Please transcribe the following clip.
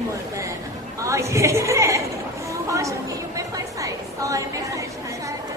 หมดแหวน อ๋อโอเค เพราะช่วงนี้ you ไม่ค่อยใส่สร้อยไม่ค่อยใช้